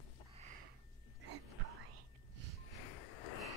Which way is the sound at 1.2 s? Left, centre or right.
Right.